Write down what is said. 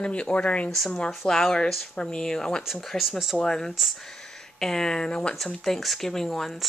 To be ordering some more flowers from you. I want some Christmas ones and I want some Thanksgiving ones.